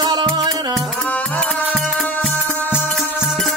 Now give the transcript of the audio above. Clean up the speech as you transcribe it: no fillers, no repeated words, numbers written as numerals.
కాలమాయన.